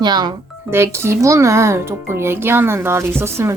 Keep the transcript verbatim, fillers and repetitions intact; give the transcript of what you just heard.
그냥 내 기분을 조금 얘기하는 날이 있었으면.